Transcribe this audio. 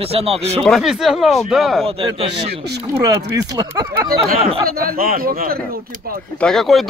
Профессионал, да. Это шкура отвисла. Профессиональный доктор, елки-палки. Да какой